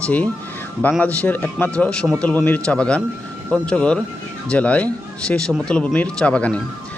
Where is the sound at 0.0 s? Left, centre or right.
Centre.